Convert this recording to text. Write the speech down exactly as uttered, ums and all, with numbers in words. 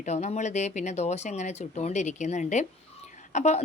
കേട്ടോ. നമ്മളിതേ പിന്നെ ദോശ ഇങ്ങനെ ചുട്ടുകൊണ്ടിരിക്കുന്നുണ്ട്. അപ്പോൾ.